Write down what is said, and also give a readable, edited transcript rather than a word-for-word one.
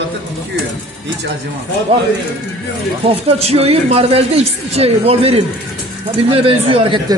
Dikiyor. Hiç acımam. Bak, Kofta Chio'yu Marvel'de Wolverine. Birbirine benziyor hareketleri.